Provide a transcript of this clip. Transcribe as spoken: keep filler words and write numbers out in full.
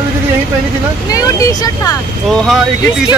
दीदी यही पहनी थी ना? नहीं, वो टी शर्ट था। ओ हाँ, एक ही टी।